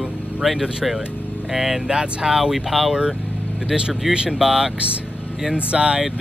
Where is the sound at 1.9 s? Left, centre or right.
Right.